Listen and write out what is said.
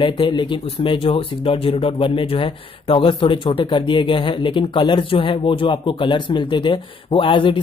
थे, लेकिन उसमें जो 6.0.1 में जो है टॉगल्स थोड़े छोटे कर दिए गए हैं, लेकिन कलर्स जो है वो जो आपको कलर्स मिलते थे वो एज it is.